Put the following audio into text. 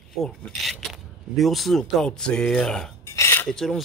哦，流失有够济啊！欸，这拢。